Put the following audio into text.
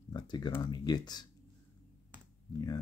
Not Tegrami, Git. Yeah.